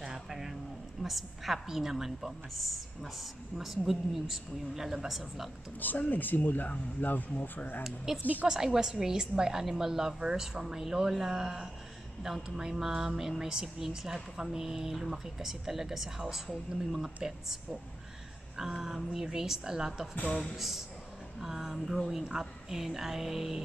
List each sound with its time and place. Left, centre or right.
0.0 s a sound: centre
1.0 s a woman's voice: centre
5.8 s speech: left
7.8 s a woman's voice: centre
18.6 s a woman's voice: centre